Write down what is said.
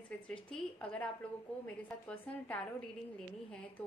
With Srishti. अगर आप लोगों को मेरे साथ personal tarot reading लेनी है तो।